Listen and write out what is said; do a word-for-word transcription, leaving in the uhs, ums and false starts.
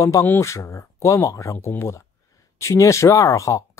办公室官网上公布的。去年十月二号。